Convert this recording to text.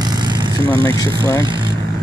See my makeshift flag?